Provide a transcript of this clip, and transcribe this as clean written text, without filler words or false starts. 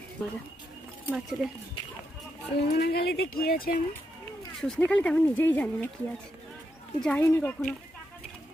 মজা বাচ্চাদের। সুজনাখালিতে কি আছে? আমি সুজনেখালিতে আমি নিজেই জানি না কি আছে, যাইনি কখনো।